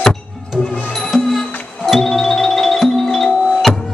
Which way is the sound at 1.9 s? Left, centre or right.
Centre.